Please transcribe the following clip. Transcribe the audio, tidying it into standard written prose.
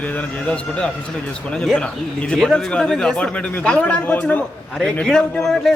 ఏదైనా చేయదలుచుకుంటే అఫీషియల్గా చేసుకోండి అని చెప్తున్నా. ఇది పద్ధతి కాదు, ఇది అపార్ట్మెంట్ మీరు కలవడానికి వచ్చినాము. అరే గీడ ఉద్యమం ఎట్లా?